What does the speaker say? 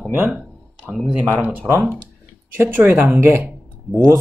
보면 방금 선생님이 말한 것처럼 최초의 단계 무엇?